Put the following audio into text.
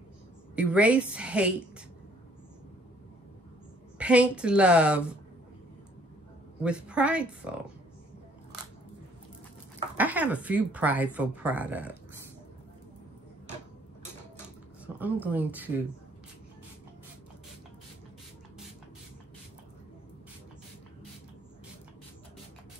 Erase hate, paint love with Prideful. I have a few Prideful products. So I'm going to